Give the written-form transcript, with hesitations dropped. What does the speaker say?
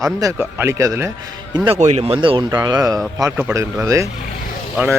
அந்த அழிக்கிறதுல இந்த கோயிலும் வந்து ஒன்றாக பார்க்கப்படுகின்றது. ஆனால்.